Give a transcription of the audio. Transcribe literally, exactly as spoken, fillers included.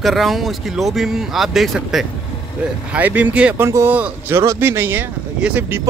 कर रहा हूँ। इसकी लो बीम आप देख सकते हैं, हाई बीम की अपन को ज़रूरत भी नहीं है, ये सिर्फ डीपर।